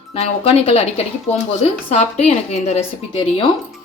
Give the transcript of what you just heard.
நாங்கள் ஒகேனக்கல் அடிக்கடிக்கு போகும்போது சாப்பிட்டு எனக்கு இந்த ரெசிபி தெரியும்.